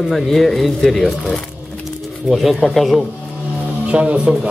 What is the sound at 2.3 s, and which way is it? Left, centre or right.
Speech, centre.